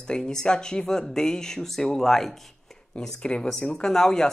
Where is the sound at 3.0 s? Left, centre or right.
Centre.